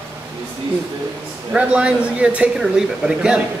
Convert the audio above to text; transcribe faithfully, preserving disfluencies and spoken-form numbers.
Is these fittings that Red lines, yeah, take it or leave it. But again,